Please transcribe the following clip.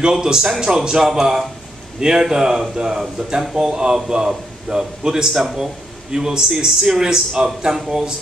Go to Central Java, near the temple of the Buddhist temple, you will see a series of temples.